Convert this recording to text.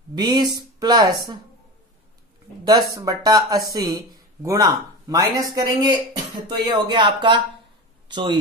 20 plus 10/80 गुणा minus करेंगे तो ये हो गया आपका 24।